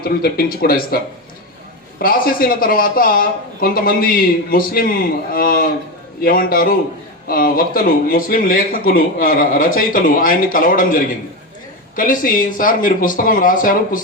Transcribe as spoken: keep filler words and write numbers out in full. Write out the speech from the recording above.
మిత్రులు తెప్పించి కూడా ఇస్తారు. రాసేసిన తర్వాత కొంతమంది ముస్లిం ఆ, ఏమంటారు ఆ, వక్తలు, ముస్లిం లేఖకులు, ఆ, ర- రచయితలు ఆయన్ని కలవడం జరిగింది. కలిసి, సార్, మీరు పుస్తకం రాశారు. పుస్తకం.